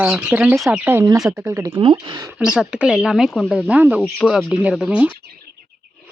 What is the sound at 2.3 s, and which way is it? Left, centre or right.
Speech, centre.